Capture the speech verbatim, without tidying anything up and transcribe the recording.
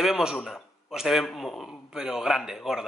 Debemos una. Os debemos, pero grande, gorda.